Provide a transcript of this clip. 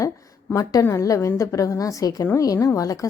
Mutton நல்லா வெந்த பிறகு தான் சேர்க்கணும். ஏன்னா வழக்க.